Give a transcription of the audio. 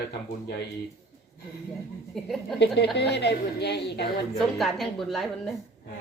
ทำบุญใหญ่อีก ได้บุญใหญ่อีกอะ ได้บุญใหญ่ สงกรานต์แห่งบุญหลายคนเลย